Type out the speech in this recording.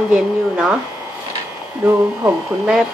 เย็นอยู่เนาะ ดูผมคุณแม่